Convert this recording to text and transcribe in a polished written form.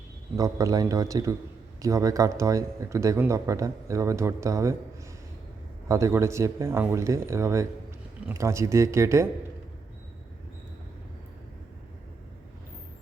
দবকার লাইনটা হচ্ছে একটু কীভাবে কাটতে হয় একটু দেখুন। দবকাটা এভাবে ধরতে হবে, হাতে করে চেপে আঙুল দিয়ে এভাবে কাঁচি দিয়ে কেটে।